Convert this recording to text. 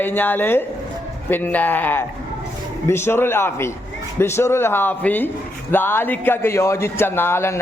കഴിഞ്ഞാൽ പിന്നെ ബിഷറുൽ ഹാഫി ദാലിക്കക്ക് യോജിച്ച നാലെണ്ണം.